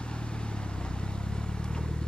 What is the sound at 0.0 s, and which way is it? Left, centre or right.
Vehicle, left.